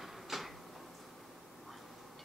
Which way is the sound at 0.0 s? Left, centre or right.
Centre.